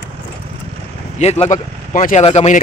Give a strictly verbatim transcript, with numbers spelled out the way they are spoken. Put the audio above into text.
ये लगभग पाँच छः हज़ार का महीने।